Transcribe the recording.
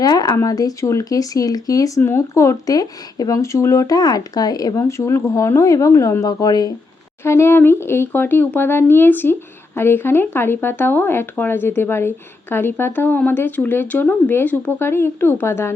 আমাদের চুলকে silky smooth করতে এবং চুল ওঠা আটকায় এবং চুল ঘন এবং লম্বা করে। এখানে আমি এই কটি উপাদান নিয়েছি, আর এখানে কারি পাতাও অ্যাড করা যেতে পারে। কারি পাতাও আমাদের চুলের জন্য বেশ উপকারী একটি উপাদান।